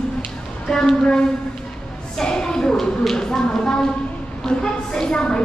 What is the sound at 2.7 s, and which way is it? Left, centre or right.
A woman's voice, centre.